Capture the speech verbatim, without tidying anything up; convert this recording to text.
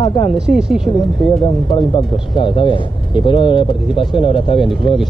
Ah, acá anda, sí, sí, yo le pegué acá un par de impactos. Claro, está bien. Y por la participación ahora está bien, disculpame que.